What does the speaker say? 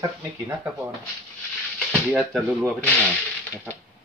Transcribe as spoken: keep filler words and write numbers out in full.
สักไม่กี่นัดก็พอนะ หรืออาจจะรัวๆไปนิดหน่อยนะครับ